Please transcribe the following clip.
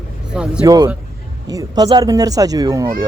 Sadece Yoğun. Pazar günleri sadece yoğun oluyor.